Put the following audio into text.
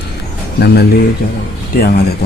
နံပါတ်4ကျတော့150။